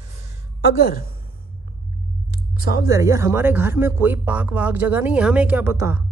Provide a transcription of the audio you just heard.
अगर साफ ज़रा यार हमारे घर में कोई पाक वाक जगह नहीं है, हमें क्या पता।